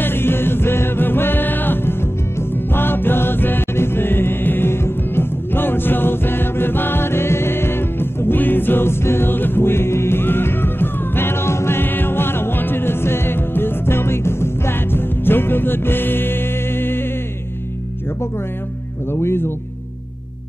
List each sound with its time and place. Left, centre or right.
0.0 s music: left